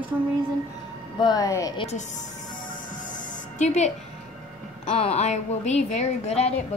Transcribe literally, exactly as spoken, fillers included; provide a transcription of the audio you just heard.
some reason, but it's just stupid. Uh, I will be very good at it.